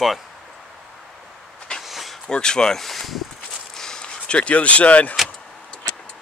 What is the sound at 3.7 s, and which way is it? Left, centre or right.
Vehicle, centre.